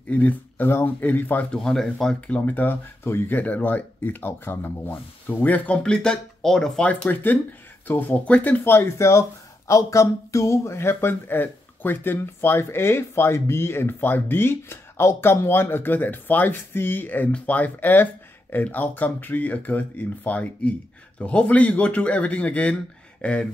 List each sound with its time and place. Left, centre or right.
0.1 s speech: left
0.7 s speech: left
1.6 s speech: centre
2.2 s speech: left
5.8 s speech: centre
6.8 s speech: left
8.8 s speech: left
9.7 s speech: left; by 23.4 s centre